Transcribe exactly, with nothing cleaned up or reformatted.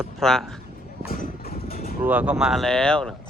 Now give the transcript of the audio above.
พระ ครัวก็มาแล้ว